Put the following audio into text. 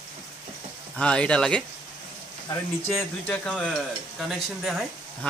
হ্যাঁ, এটা লাগে। আর নিচে দুইটা কানেকশন দেয়া হয়।